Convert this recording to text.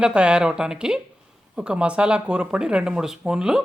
తయారవటానికి ఒక మసాలా కూరపొడి 2-3 స్పూన్లు.